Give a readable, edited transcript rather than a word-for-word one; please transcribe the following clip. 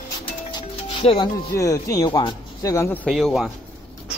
这根是进油管，这根是回油管。